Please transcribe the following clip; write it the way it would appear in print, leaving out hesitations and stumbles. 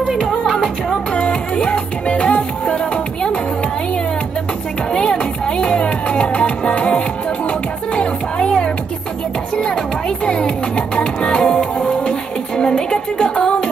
We know I'm a joker. Yes, give it up. 걸어봐, 위험한 lion. 눈빛엔 거대한 desire. 더 부어 gasoline on fire. 불길 속에 다시 나를 rising. 잊지마 내가 뜨거운.